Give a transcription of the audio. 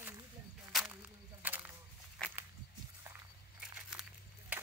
வீட்டில்.